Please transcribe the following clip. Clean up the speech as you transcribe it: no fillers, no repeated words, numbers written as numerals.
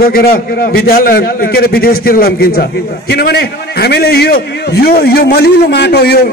बोकेर विद्यालय के अरे विदेशतिर लम्किन्छ। किनभने हामीले यो यो यो मलिलो माटो, यो।